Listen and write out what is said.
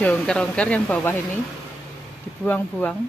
Diongker-ongker yang bawah ini dibuang-buang.